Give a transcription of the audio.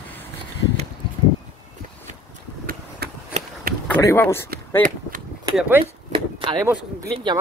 Corre, vamos. Venga. Y después haremos un clip llamado.